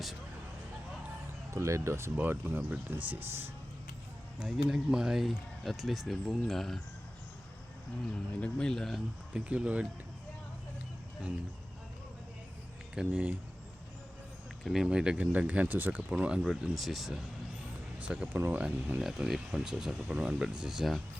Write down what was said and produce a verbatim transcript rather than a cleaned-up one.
Toledo sa bawat, mga brothers and sis. Ay ginagmay, at least ni bunga. Hmm, ginagmay lang. Thank you, Lord. Hmm. Kani kani may daghan-daghan so sa kapunuan, brothers and sis. ah. Sa kapunuan, huli atong ipon so sa kapunuan, brothers and sis, ha.